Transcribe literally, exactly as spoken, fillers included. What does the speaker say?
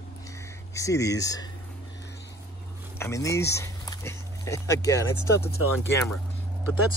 You see these? I mean, these, again, it's tough to tell on camera, but that's